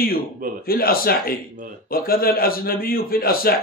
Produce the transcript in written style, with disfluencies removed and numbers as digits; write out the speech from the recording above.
في الأصح. وكذا الأجنبي في الأصح.